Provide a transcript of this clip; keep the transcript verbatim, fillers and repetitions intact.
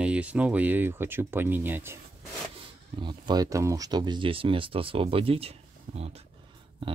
Есть новая, я ее хочу поменять. Вот, поэтому, чтобы здесь место освободить, вот,